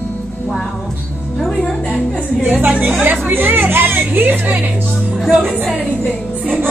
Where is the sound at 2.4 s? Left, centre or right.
Right.